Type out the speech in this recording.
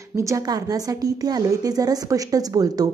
मी ज्या कारणासाठी इथे आलोय ते जरा स्पष्टच बोलतो.